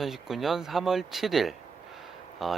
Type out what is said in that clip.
2019년 3월 7일.